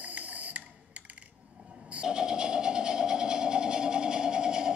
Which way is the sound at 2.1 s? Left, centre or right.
Centre.